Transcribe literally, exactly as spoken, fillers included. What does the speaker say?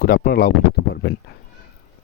করে আপনারা লাভবান হতে পারবেন।